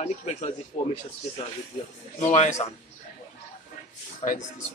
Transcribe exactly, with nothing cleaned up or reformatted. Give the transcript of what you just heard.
Ki fè chwazi fòme chans sa jodi a? Non, pa sa. Pa gen diskisyon.